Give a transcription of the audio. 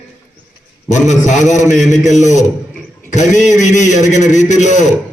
మొన్న సాధారణ ఎన్నికల్లో కనీ విని ఎరగని రీతిలో.